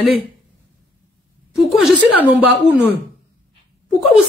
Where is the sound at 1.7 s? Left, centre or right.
Centre.